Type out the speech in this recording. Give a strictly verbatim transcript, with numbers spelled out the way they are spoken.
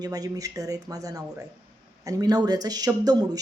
माझे मिस्टर आहेत, माझा नवरा आहे आणि मी नवऱ्याचा शब्द मोडू.